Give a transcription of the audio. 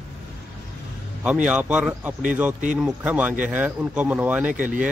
हम यहाँ पर अपनी जो तीन मुख्य मांगे हैं उनको मनवाने के लिए।